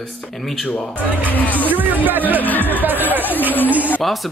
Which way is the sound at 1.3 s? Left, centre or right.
Left.